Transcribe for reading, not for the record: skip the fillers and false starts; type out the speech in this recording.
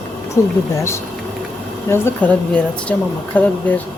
Pul biber. Biraz da karabiber atacağım ama karabiber.